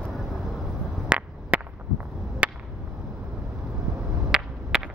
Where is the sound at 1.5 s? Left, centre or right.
Centre.